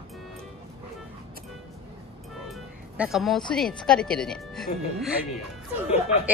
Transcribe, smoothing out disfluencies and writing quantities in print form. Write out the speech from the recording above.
なんかもうすでに疲れてるね。